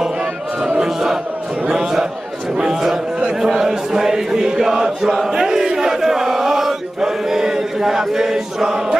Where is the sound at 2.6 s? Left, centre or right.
Centre.